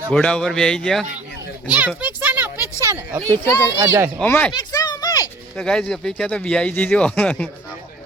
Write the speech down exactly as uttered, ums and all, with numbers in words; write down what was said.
ઘોડા ઉપર બેસી ગયા. અપેક્ષા ને અપેક્ષા ને. અપેક્ષા તો આ જાય ઓમાય. અપેક્ષા oh my. તો ગાઈઝ, અપેક્ષા તો બીઆઈ જી જો.